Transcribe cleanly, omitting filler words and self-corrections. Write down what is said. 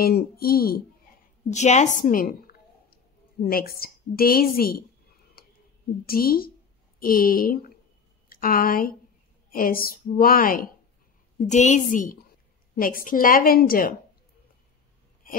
Jasmine. Next, daisy. Daisy, daisy. Next, lavender.